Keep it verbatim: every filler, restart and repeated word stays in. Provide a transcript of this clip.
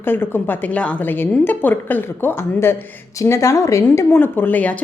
இருக்கும் பார்த்தீங்களா, அதில் எந்த பொருட்கள் இருக்கோ அந்த சின்னதான ஒரு ரெண்டு மூணு பொருளையாச்சும்.